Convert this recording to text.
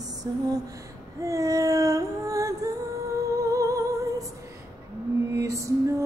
Paradise, peace.